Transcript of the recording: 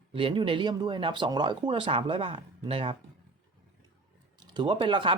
เหรียญอยู่ในเลี่ยมด้วยนะครับ200คู่ละ300 บาทนะครับ ถือว่าเป็นราคา